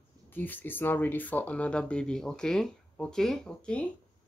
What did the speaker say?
Gift is not ready for another baby, okay? Okay, okay.